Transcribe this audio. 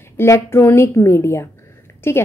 Electronic media, ठीक है।